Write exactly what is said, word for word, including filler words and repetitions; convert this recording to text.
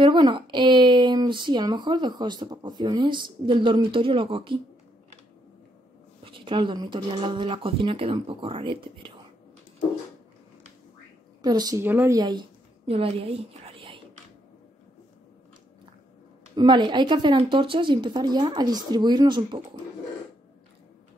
Pero bueno, eh, sí, a lo mejor dejo esto para pociones. Del dormitorio lo hago aquí. Porque claro, el dormitorio al lado de la cocina queda un poco rarete, pero... Pero sí, yo lo haría ahí. Yo lo haría ahí, yo lo haría ahí. Vale, hay que hacer antorchas y empezar ya a distribuirnos un poco.